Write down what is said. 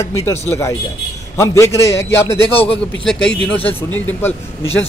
Metres लगाए जाए। हम देख रहे हैं कि आपने देखा होगा कि पिछले कई दिनों से सुनील डिम्पल मिशन।